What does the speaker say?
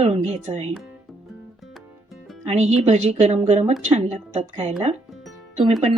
तळून घ्यायचं आहे. आणि ही भजी गरम गरमच छान लागतात खायला. तुम्ही पण.